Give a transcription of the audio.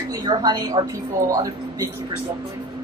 Your honey or people, other beekeepers locally?